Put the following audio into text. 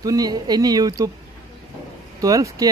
Tuni eini YouTube 12K.